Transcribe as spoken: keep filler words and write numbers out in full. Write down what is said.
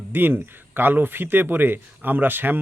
দিন কালো ফিতে পরে আমরা শ্যাম।